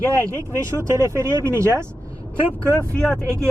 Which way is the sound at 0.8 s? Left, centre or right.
Right.